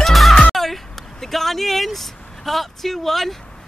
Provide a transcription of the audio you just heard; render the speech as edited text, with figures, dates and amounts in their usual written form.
The Ghanaians are up 2-1.